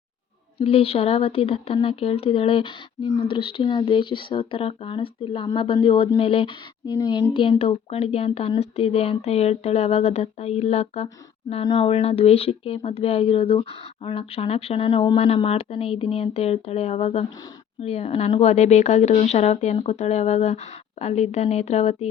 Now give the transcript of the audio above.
ಇಲ್ಲಿ ಶರಾವತಿ ದತ್ತನ್ನ ಕೇಳ್ತಿದ್ದಾಳೆ, ನೀನು ದೃಷ್ಟಿನ ದ್ವೇಷಿಸೋ ಥರ ಕಾಣಿಸ್ತಿಲ್ಲ, ಅಮ್ಮ ಬಂದು ಹೋದ್ಮೇಲೆ ನೀನು ಹೆಂಡ್ತಿ ಅಂತ ಒಪ್ಕೊಂಡಿದ್ಯಾ ಅಂತ ಅನ್ನಿಸ್ತಿದೆ ಅಂತ ಹೇಳ್ತಾಳೆ. ಆವಾಗ ದತ್ತ, ಇಲ್ಲ ಅಕ್ಕ, ನಾನು ಅವಳನ್ನ ದ್ವೇಷಕ್ಕೆ ಮದುವೆ ಆಗಿರೋದು, ಅವಳನ್ನ ಕ್ಷಣ ಕ್ಷಣನೂ ಅವಮಾನ ಮಾಡ್ತಾನೇ ಇದ್ದೀನಿ ಅಂತ ಹೇಳ್ತಾಳೆ. ಆವಾಗ ನನಗೂ ಅದೇ ಬೇಕಾಗಿರೋದು ಶರಾವತಿ ಅನ್ಕೋತಾಳೆ. ಆವಾಗ ಅಲ್ಲಿದ್ದ ನೇತ್ರಾವತಿ.